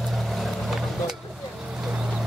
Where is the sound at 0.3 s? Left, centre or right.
Centre.